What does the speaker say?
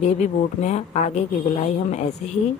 Baby boot में आगे की गुलाई हम ऐसे ही।